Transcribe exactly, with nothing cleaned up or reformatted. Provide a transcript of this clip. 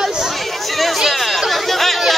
いちねん生。はい。